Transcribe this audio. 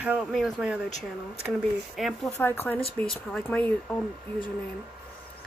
Help me with my other channel. It's gonna be Amplify Clanus Beast, like my old username.